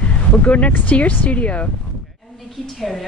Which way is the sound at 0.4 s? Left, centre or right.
Left.